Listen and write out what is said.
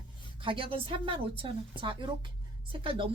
가격은 35,000원. 자, 요렇게 색깔 너무.